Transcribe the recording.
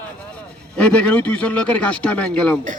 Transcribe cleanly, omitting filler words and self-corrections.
এই দেখেন ওই দুইজন লোকের গাছটা আমি গেলাম।